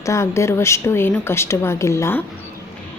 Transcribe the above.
ಆಗದೆ ಇರುವಷ್ಟು ಏನು ಕಷ್ಟವಾಗಿಲ್ಲ.